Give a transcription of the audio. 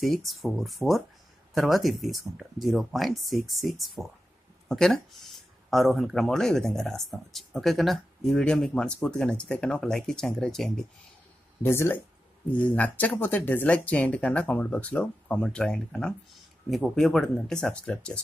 644 తర్వాత ఇది తీసుకుంటాం 0.664. ఓకేనా? ఆరోహణ క్రమంలో ఈ విధంగా రాస్తాం వచ్చి. ఓకే కన్నా, ఈ వీడియో మీకు మనస్ఫూర్తిగా నచ్చితే కన్నా ఒక లైక్ ఇచ్చి ఎంకరేజ్ చేయండి. డిస్లైక్ నచ్చకపోతే డిస్లైక్ చేయండి కన్నా, కామెంట్ బాక్స్లో కామెంట్ రాయండి కన్నా. మీకు ఉపయోగపడుతుందంటే సబ్స్క్రైబ్ చేసుకోండి.